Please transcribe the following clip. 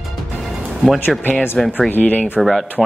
Once your pan's been preheating for about 20